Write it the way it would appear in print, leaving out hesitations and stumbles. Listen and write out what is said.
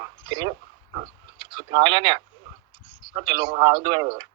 ทีนี้ สุดท้ายแล้วเนี่ย ก็จะลงท้ายด้วย